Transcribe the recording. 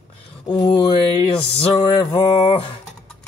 Wih, swivel.